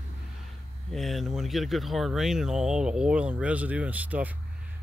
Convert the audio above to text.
And when you get a good hard rain and all the oil and residue and stuff